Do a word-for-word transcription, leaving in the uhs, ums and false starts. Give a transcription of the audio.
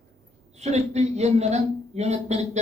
Sürekli yenilenen yönetmelikler.